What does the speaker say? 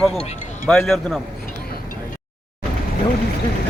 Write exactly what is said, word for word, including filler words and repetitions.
సభకు బయలుదేరుతున్నాం.